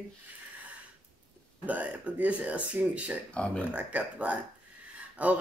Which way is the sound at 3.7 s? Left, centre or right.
Right.